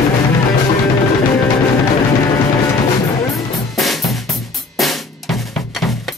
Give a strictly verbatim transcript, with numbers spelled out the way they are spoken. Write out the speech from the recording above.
(no speech)